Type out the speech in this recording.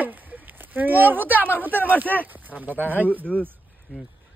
তোর ভূতে আমার ভূতে মারছে। রাম দাদা। দোষ।